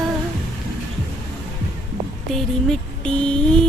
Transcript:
तेरी मिट्टी।